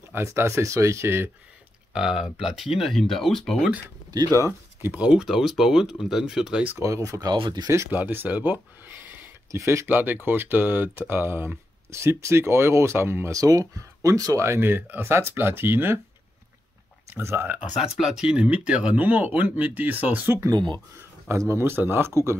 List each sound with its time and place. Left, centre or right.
0.1 s speech: right
2.0 s speech: centre
3.5 s speech: centre
4.8 s speech: centre
5.1 s speech: centre
6.8 s speech: right
7.3 s speech: right
7.9 s speech: right
9.8 s speech: right
13.3 s speech: right
17.1 s speech: right
17.7 s speech: centre; by 20.3 s right
21.4 s speech: right